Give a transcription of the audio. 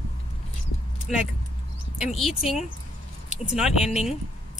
Like, I'm eating, it's not ending.